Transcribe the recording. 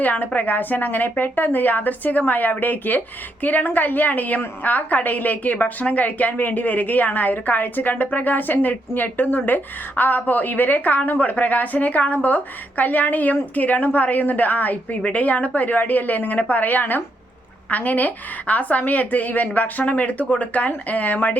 പ്രകാശൻ. അങ്ങനെ പെട്ടെന്ന് യാദൃശ്ചികമായി അവിടേക്ക് കിരണും കല്യാണിയും ആ കടയിലേക്ക് ഭക്ഷണം കഴിക്കാൻ വേണ്ടി വരികയാണ്. ആ ഒരു കാഴ്ച കണ്ട് പ്രകാശൻ ഞെട്ടുന്നുണ്ട്. അപ്പോൾ ഇവരെ കാണുമ്പോൾ, പ്രകാശനെ കാണുമ്പോൾ കല്യാണിയും കിരണും പറയുന്നുണ്ട്, ആ ഇപ്പൊ ഇവിടെയാണ് പരിപാടിയല്ലേ എന്നിങ്ങനെ പറയാണ്. അങ്ങനെ ആ സമയത്ത് ഇവൻ ഭക്ഷണം എടുത്തു കൊടുക്കാൻ മടി.